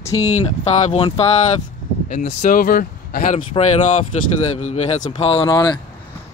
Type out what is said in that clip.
18515 in the silver. I had him spray it off just because we had some pollen on it.